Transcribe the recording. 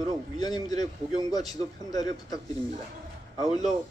위원님들의 고견과 지도 편달을 부탁드립니다. 아울러.